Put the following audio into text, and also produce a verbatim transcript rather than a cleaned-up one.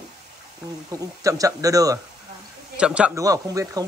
Cũng chậm chậm đơ đơ à? Chậm chậm đúng không? Không biết không.